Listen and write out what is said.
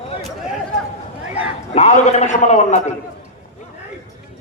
4 నిమిషముల ఉన్నది.